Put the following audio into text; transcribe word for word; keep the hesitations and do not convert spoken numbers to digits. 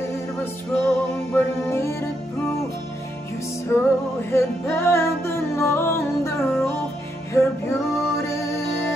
Was strong, but he needed proof. You saw her bending on the roof, her beauty.